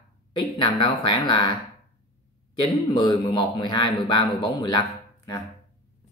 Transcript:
x nằm trong khoảng là 9, 10, 11, 12, 13, 14, 15 nè.